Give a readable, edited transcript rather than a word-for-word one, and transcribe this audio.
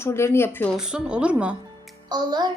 Kontrollerini yapıyor olsun. Olur mu? Olur.